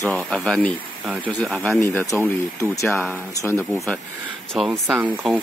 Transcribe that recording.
Avani，就是 Avani 的棕榈度假村的部分，从上空。